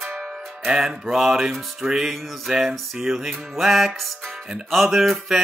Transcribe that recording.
and brought him strings and sealing wax and other